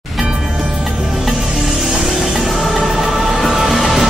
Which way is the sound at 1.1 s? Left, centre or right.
Centre.